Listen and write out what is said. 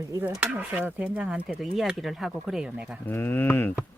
이걸 하면서 된장한테도 이야기를 하고 그래요, 내가.